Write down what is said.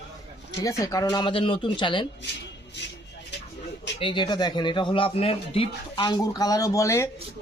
ঠিক আছে, কারণ আমাদের নতুন চ্যানেল। এই যেটা দেখেন, এটা হলো আপনার ডিপ আঙ্গুর কালারও বলে।